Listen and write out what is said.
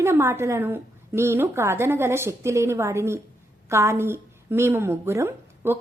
మాటలను నేను కాదనగల శక్తి లేని వాడిని. కాని మేము ముగ్గురం.